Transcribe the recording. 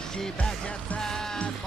Ci piace.